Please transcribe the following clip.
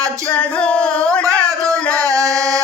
झुल झुल.